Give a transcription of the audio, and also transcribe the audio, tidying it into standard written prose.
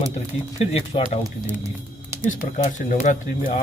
मंत्र की फिर 108 आहुति देंगे। इस प्रकार से नवरात्रि में।